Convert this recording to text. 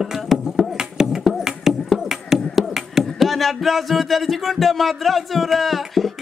దాని అడ్రస్ తెలుసుకుంటే మద్రాసురా.